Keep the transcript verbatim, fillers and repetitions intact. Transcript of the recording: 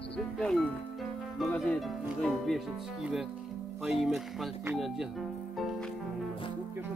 Gjithë janë magazinet të ndrojnë veshjet, skive, pajimet, paltina, gjitha. Kjo.